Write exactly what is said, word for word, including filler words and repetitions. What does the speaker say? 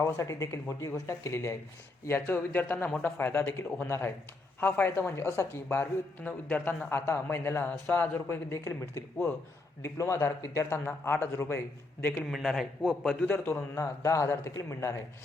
भावासाठी देखील मोठी घोषणा केलेली आहे. याचं विद्यार्थ्यांना मोठा फायदा देखील होणार आहे. हा फायदा म्हणजे असा की बारावी उत्तीर्ण विद्यार्थ्यांना आता महिन्याला सहा हजार रुपये देखील मिळतील व डिप्लोमाधारक विद्यार्थ्यांना आठ हजार रुपये देखील मिळणार आहे व पदवीधर तरुणांना दहा हजार देखील मिळणार आहे.